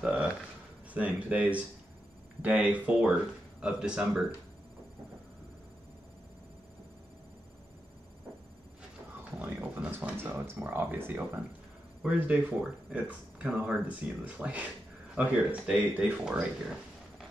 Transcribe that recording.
The thing. Today's day 4 of December. Let me open this one so it's more obviously open. Where's day 4? It's kind of hard to see in this light. Oh, here it's day 4 right here.